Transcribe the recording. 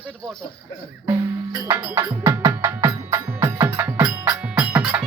போட்டோம்.